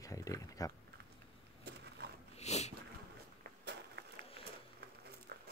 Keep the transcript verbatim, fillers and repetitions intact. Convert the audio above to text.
ไคเดะนะครับ